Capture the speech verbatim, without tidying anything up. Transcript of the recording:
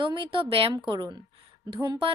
নিয়মিত ব্যায়াম করুন। ধূমপান।